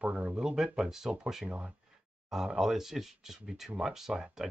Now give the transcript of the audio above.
burner a little bit, but it's still pushing on. It just would be too much, so I